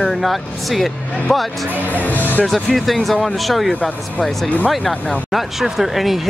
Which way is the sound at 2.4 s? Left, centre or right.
Centre.